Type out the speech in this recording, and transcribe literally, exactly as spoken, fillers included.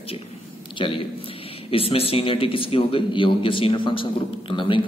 चलिए इसमें सीनियरिटी किसकी हो गई, ये हो गया senior function group, तो नंबरिंग।